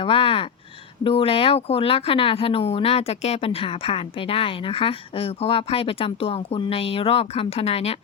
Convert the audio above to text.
ว่า ดูแล้วคนลัคนาธนูน่าจะแก้ปัญหาผ่านไปได้นะคะ เออเพราะว่าไพ่ประจำตัวของคุณในรอบคำทนายเนี้ย